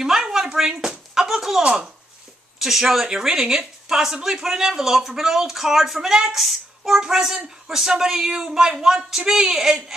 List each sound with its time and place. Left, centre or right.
0.0 s a sound: centre
1.6 s speech: centre
2.6 s speech: centre